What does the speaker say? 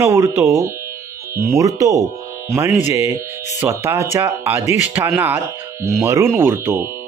उरतो. मुरतो म्हणजे स्वतःच्या अधिष्ठानात मरून उरतो.